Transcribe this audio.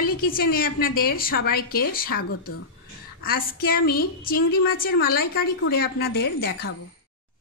কিচেনে আপনাদের সবাইকে স্বাগত। আজকে আমি চিংড়ি মাছের মালাইকারি করে আপনাদের দেখাবো।